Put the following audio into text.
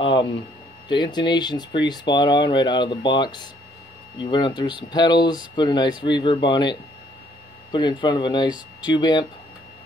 The intonation's pretty spot on right out of the box. You run through some pedals, put a nice reverb on it, put it in front of a nice tube amp.